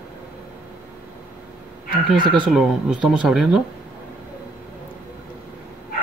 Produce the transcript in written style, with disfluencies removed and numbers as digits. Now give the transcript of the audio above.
Aquí en este caso lo estamos abriendo.